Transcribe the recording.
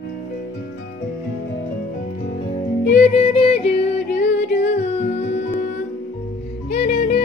Do do do do do do. Do do do.